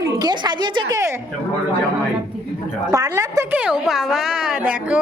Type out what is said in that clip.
কে সাজিয়েছে? কে পার্লার থেকে? ও বাবা, দেখো।